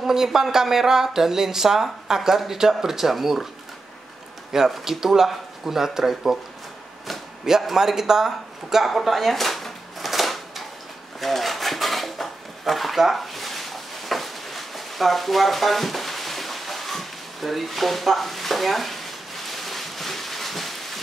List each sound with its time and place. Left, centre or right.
0.0 s speech: centre
4.5 s speech: centre
7.6 s a sound: centre